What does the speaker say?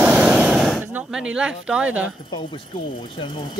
There's not many left either. The bulbous gorge and we'll